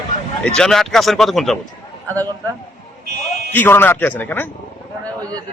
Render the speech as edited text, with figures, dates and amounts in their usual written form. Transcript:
এই জ্যামে আটকে আছেন কতক্ষণ যাবত? আধা ঘন্টা। কি ঘটনায় আটকে আছেন এখানে? এখানে ওই যে।